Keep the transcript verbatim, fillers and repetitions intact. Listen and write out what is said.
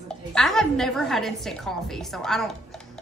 I have never had instant coffee, so I don't.